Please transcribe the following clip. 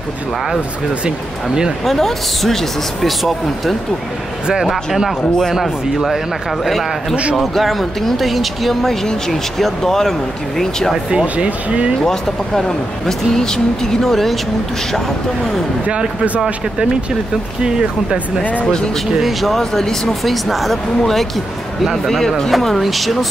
De lado, essas coisas assim. A menina. Mas de onde surge esse pessoal com tanto Zé, é na rua, é na vila, é na casa, é no shopping. Lugar, mano. Tem muita gente que ama a gente, gente que adora, mano, que vem tirar foto. Mas tem gente que gosta pra caramba. Mas tem gente muito ignorante, muito chata, mano. Tem hora que o pessoal acha que é até mentira, tanto que acontece nessas coisas. Gente invejosa ali, você não fez nada pro moleque. Ele veio aqui, mano, enchendo o